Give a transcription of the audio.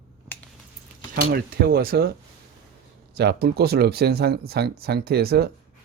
향을 태워서, 자, 불꽃을 없앤 상태에서.